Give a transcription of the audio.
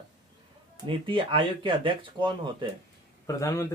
नीति आयोग के अध्यक्ष कौन होते हैं? प्रधानमंत्री।